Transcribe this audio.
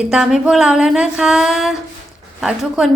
ติดตามให้พวกเราแล้วนะคะ ฝากทุกคน